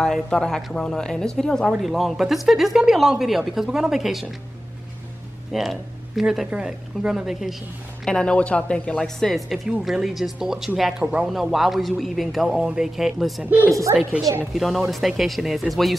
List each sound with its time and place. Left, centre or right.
0.0 s speech: centre
5.5 s speech: centre
8.0 s speech: centre
13.4 s speech: right
14.4 s speech: centre